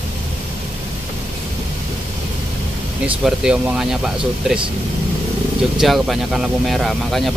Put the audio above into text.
Ini seperti omongannya Pak Sutris, Jogja kebanyakan lampu merah, makanya